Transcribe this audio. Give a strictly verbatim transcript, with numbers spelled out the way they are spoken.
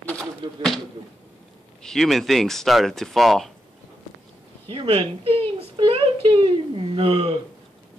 Human things started to fall. Human things floating.